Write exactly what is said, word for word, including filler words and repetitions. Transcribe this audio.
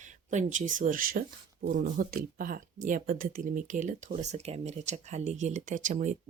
पंचवीस वर्ष पूर्ण होतील. पहा, या पद्धतीने मी केलं. थोडंसं कॅमेऱ्याच्या खाली गेलं, त्याच्यामुळे.